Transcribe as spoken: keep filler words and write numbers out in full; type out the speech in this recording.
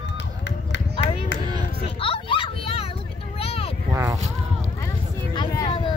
Are we even gonna see? Oh yeah, we are. Look at the red. Wow. I don't see any red.